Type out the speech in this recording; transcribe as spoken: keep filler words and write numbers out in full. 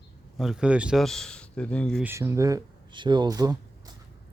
Arkadaşlar, dediğim gibi şimdi şey oldu.